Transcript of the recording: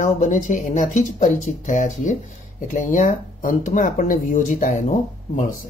બને છે એનાથી જ પરિચિત થયા છીએ, એટલે અહીંયા અંતમાં આપણને વિયોજિત આયનો મળશે.